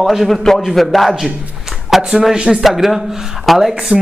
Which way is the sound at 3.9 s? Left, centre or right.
Centre.